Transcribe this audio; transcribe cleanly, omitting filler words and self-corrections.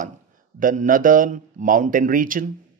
The northern mountain region.